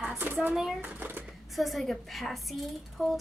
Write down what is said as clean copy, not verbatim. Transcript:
Passies on there. So it's like a passy holder.